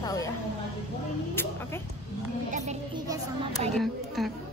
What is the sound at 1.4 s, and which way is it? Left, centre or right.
Speech, centre.